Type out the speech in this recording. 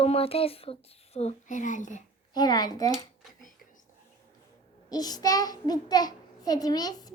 Domates sosu herhalde. Herhalde. İşte bitti. Setimiz.